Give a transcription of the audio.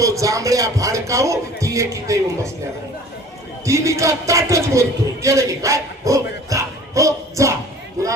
जांभळ्या भाडकाऊ ती एक इथे येऊन बसल्या. ती मी का ताटच बोलतो गेलं की काय? हो जा, हो जा. तुला.